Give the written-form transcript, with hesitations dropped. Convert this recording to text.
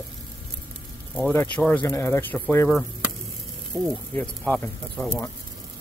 All of that char is going to add extra flavor. Ooh, yeah, it's popping. That's what I want.